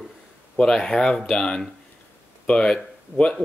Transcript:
What I have done, but what